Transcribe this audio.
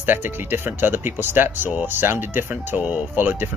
Aesthetically different to other people's steps, or sounded different, or followed different.